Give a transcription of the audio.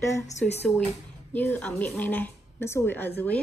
Sùi sùi như ở miệng này này, nó sùi ở dưới.